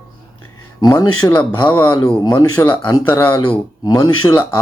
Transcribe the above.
మనుషుల భావాలు, మనుషుల అంతరాలు, మనుషుల.